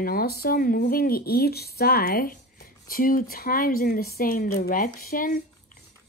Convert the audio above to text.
And also moving each side 2 times in the same direction.